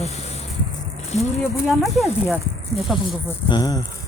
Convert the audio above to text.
Nuriye bu yana geldi ya. Mehtap'ın kızı. Ha.